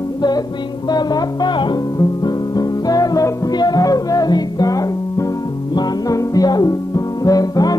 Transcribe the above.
De Cintalapa se los quiero dedicar, manantial de San.